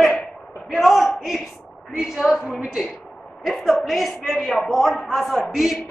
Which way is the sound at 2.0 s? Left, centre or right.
Centre.